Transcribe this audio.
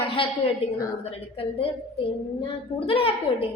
Happy വെഡിങ്ങിന് കൂടുതൽ എടുക്കലുണ്ട്. പിന്നെ കൂടുതൽ ഹാപ്പി വെഡിങ്.